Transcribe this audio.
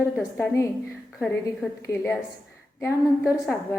दस्ताने खरेदी खत केल्यास त्यानंतर सातबारा.